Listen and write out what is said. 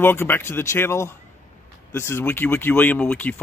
Welcome back to the channel. This is WikiWiki William of Wiki.